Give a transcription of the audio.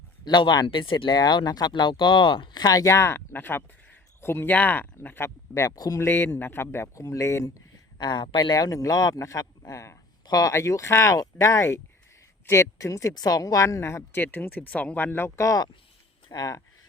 เราหว่านไปเสร็จแล้วนะครับ เราก็ฆ่าหญ้านะครับ คุมหญ้านะครับ แบบคุมเลนนะครับ แบบคุมเลน ไปแล้วหนึ่งรอบนะครับ พออายุข้าวได้7ถึง12 วันนะครับ7ถึง12 วันแล้วก็